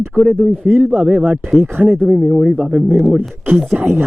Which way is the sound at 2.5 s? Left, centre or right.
Centre.